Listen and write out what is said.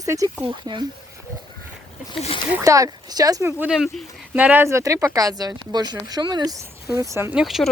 Кстати, кухня. Так, сейчас мы будем на раз, два, три показывать. Боже, що в мене з лицем? Я хочу.